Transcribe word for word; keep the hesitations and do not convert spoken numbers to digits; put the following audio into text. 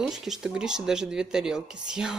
Ложки, что Гриша даже две тарелки съел.